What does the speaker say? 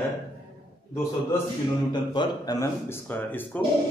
210 kilonewton पर mm square. इसको।